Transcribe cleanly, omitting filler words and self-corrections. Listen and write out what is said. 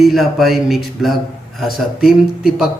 Lapay Mix Vlog, sa Team Tipak.